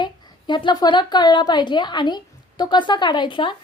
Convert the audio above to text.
ह्यातला फरक कळला पाहिजे आणि तो कसा काढायचा.